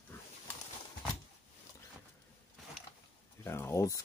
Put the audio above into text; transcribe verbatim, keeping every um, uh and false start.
Yeah, old